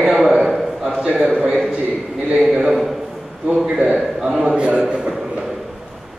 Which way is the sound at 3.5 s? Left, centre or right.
Centre.